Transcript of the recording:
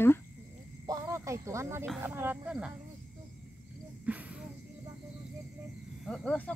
Parah kaitungan mah di aparatkeun. Heeh, sok.